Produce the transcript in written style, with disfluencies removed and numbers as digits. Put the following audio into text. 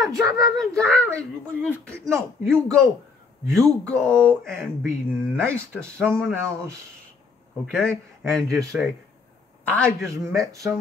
Jump up and down. No, you go and be nice to someone else, okay? And just say, I just met someone.